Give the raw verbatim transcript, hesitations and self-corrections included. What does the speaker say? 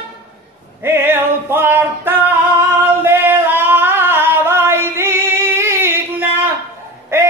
El portal de la Valldigna.